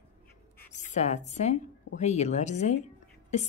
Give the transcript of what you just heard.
السادسة، وهي الغرزة.